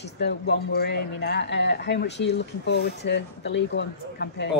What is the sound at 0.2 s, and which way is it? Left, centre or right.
Speech, left.